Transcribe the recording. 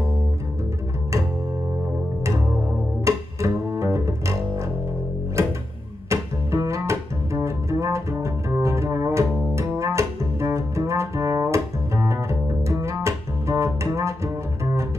(no speech)